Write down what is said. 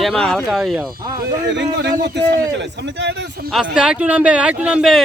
মা হালকা হয়ে যাও। রিঙ্গো রিঙ্গো, তুই সামনে চলে, সামনে যা, সামনে। আস্তে, আরেকটু নামবে, আরেকটু নামবে।